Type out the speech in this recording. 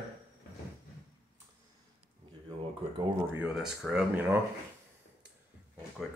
Give you a little quick overview of this crib, you know. A little quick